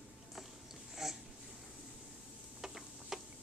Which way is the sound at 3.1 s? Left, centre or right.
Centre.